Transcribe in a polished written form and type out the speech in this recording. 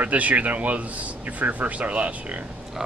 This year than it was for your first start last year.